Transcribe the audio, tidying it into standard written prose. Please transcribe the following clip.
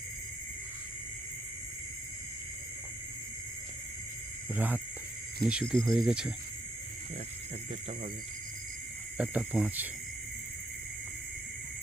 রাত নিশুতি হয়ে গেছে। 1-1:30 বাজে। 1:05।